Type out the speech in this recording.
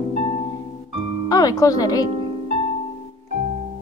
Oh, they closed at 8.